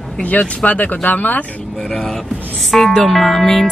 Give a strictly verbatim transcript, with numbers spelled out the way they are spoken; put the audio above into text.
Γιώτης πάντα κοντά μας. Καλημέρα. Σύντομα, μην.